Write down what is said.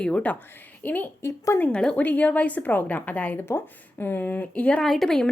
കേട്ടോ. ഇനി ഇപ്പം നിങ്ങൾ ഒരു year vice programme, അതായത് ഇപ്പോൾ ഇയറായിട്ട് പേയ്മെൻറ്റ്.